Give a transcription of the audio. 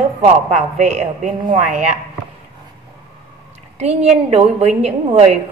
Lớp vỏ bảo vệ ở bên ngoài ạ. Tuy nhiên, đối với những người